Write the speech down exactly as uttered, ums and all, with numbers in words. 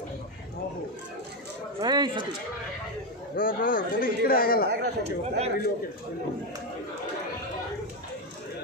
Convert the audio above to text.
ಈ ಕಡೆ ಆಗಲ್ಲ.